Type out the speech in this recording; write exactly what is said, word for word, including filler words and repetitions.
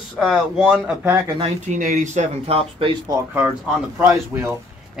Uh, won a pack of nineteen eighty-seven Topps baseball cards on the prize wheel.